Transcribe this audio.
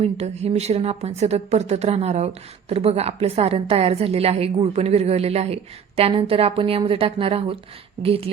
मिनिटं हे मिश्रण आपण सतत परतत राहणार आहोत. तर बघा, आपलं सारण तयार झालेलं आहे, गूळ पण विरघळलेलं आहे. त्यानंतर आपण यामध्ये टाकणार आहोत घेतले.